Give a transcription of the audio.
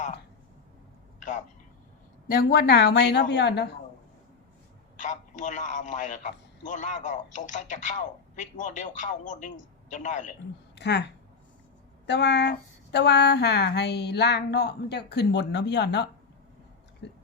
ครับ เดี๋ยวงวดหน้าเอาใหม่เนาะพี่ยอดเนาะ ครับงวดหน้าเอาใหม่เลยครับงวดหน้าก็สงสัยจะเข้าพิษงวดเดียวเข้างวดนี้จนได้เลย ค่ะ แต่ว่าหาให้ล่างเนาะมันจะขึ้นบนเนาะพี่ยอดเนาะ